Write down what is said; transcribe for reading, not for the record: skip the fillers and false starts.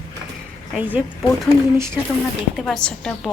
এই যে প্রথম জিনিসটা তোমরা দেখতে পাচ্ছ, একটা।